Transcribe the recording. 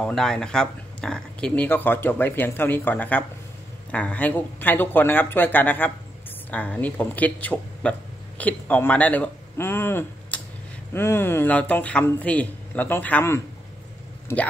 ได้นะครับ คลิปนี้ก็ขอจบไว้เพียงเท่านี้ก่อนนะครับ ให้ทุกคนนะครับช่วยกันนะครับ นี่ผมคิดแบบคิดออกมาได้เลยว่า เราต้องทำที่เราต้องทำ อย่า